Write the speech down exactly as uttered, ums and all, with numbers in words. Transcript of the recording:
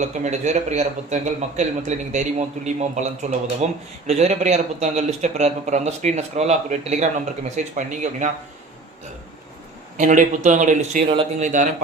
என்னுடைய ஜோதிட பரிகார புத்தகங்கள் மக்கள் மத்தியில் நீங்கள் தைரியமும் துல்லியமும் பலன் சொல்ல உதவும். இந்த ஜோதிட பரிகார புத்தகங்கள் லிஸ்ட்டை பெற போகிறவங்க ஸ்க்ரீனை ஸ்க்ரோல் ஆகக்கூடிய டெலிகிராம் நம்பருக்கு மெசேஜ் பண்ணீங்க அப்படின்னா என்னுடைய புத்தகங்களுடைய லிஸ்ட்டில் விளக்கங்களை தரேன்.